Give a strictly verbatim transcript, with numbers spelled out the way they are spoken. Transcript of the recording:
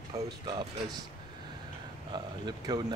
Post Office, uh, zip code.